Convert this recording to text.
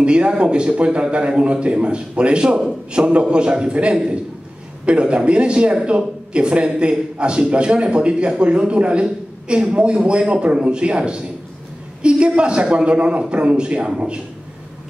Con que se pueden tratar algunos temas. Por eso son dos cosas diferentes. Pero también es cierto que frente a situaciones políticas coyunturales es muy bueno pronunciarse. ¿Y qué pasa cuando no nos pronunciamos?